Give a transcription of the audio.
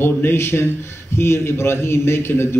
Whole nation. Here Ibrahim making a